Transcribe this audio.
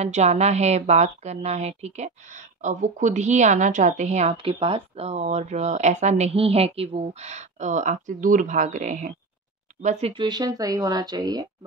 जाना है, बात करना है, ठीक है। वो खुद ही आना चाहते हैं आपके पास और ऐसा नहीं है कि वो आपसे दूर भाग रहे हैं। बस सिचुएशन सही होना चाहिए।